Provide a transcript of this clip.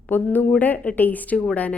അപ്പോൾ ഒന്നും കൂടെ ടേസ്റ്റ് കൂടാനായിട്ട്.